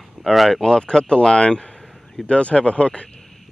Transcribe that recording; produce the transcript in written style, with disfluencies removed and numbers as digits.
All right, well, I've cut the line. He does have a hook.